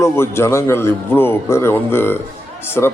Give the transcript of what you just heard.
ஜனங்கள் இவ்வளோ பேர் வந்து சிறப்பு.